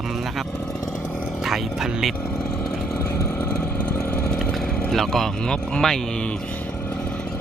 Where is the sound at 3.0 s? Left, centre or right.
Left.